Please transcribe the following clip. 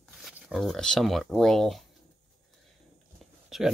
Or a somewhat roll. So we got